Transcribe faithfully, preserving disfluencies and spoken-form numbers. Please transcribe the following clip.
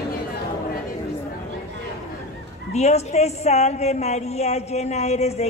Dios te salve María, llena eres de